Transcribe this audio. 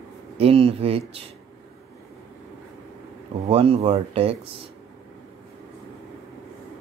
In which one vertex.